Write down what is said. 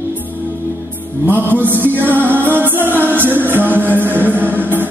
M-a pus viața la încercare.